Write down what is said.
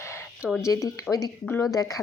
তো যেদিক ওই দিকগুলো দেখা।